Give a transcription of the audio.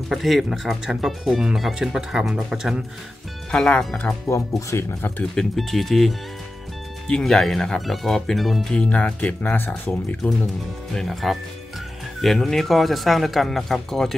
พระเทพนะครับ ชั้นพระพรหมนะครับชั้นพระธรรมแล้วก็ชั้น พระราชนะครับร่วมปลุกเสกนะครับ ถือเป็นพิธีที่ ยิ่งใหญ่นะครับ แล้วก็เป็นรุ่นที่น่าเก็บน่าสะสมอีกรุ่นหนึ่งเลยนะครับ เหรียญรุ่นนี้ก็จะสร้างด้วยกันนะครับ ก็จะ